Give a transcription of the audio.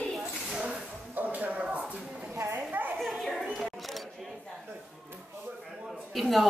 Even though.